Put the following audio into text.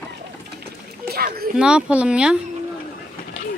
Ne yapalım ya?